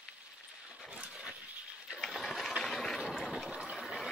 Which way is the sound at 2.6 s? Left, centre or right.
Centre.